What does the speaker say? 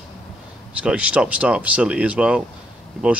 It's got a stop-start facility as well. You've also